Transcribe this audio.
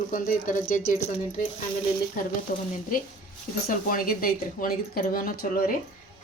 ಉಳ್ಕೊಂಡು ಈ ಥರ ಜಜ್ಜಿ ಇಟ್ಕೊಂಡೀನಿ ರೀ. ಆಮೇಲೆ ಇಲ್ಲಿ ಕರಿಬೇವು ತೊಗೊಂಡೀನಿ ರೀ. ಇದು ಸ್ವಲ್ಪ ಒಣಗಿದ್ದು ಐತ್ರಿ, ಒಣಗಿದ ಕರಿಬೇವನ ಚಲೋ ರೀ.